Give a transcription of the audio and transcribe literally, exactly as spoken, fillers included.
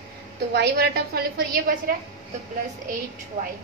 तो वाई वाला terms only for ये बच रहा है, तो plus eight Y.